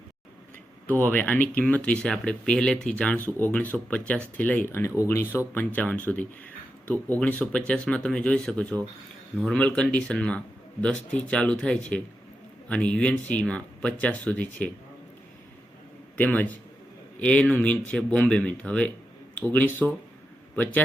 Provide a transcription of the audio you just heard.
તો હવે આની કિંમત વિશે આપણે પહેલેથી જાણશું, 1950થી લઈ અને 1955 સુધી. તો 1950માં તમે જોઈ શકો છો, નોર્મલ કન્ડિશનમાં 10થી ચાલુ થાય છે અને યુએનસીમાં 50 સુધી છે. તેમજ એનું મિન્ટ છે બોમ્બે મિન્ટ. હવે 1950.